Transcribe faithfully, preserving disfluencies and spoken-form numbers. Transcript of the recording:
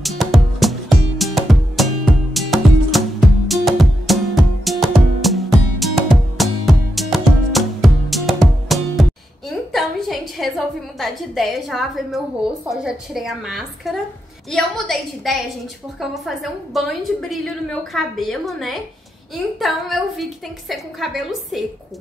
Então, gente, resolvi mudar de ideia, já lavei meu rosto, ó, já tirei a máscara. E eu mudei de ideia, gente, porque eu vou fazer um banho de brilho no meu cabelo, né? Então eu vi que tem que ser com cabelo seco.